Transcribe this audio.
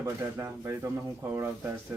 બધા હતા ભાઈ, તમે શું ખવડાવતા હશે?